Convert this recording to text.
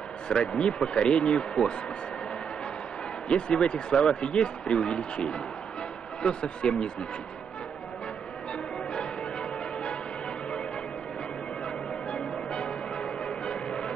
сродни покорению космоса. Если в этих словах и есть преувеличение, то совсем незначительно.